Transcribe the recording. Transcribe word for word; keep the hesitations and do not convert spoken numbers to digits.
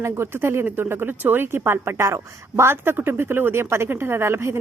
గుర్తు తెలియని దుండగులు చోరీకి పాల్పడ్డారు. బాధిత కుటుంబీకులు ఉదయం పది గంటల నలభై ఐదు.